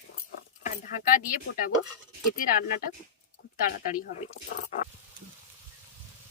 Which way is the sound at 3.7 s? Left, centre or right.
Left.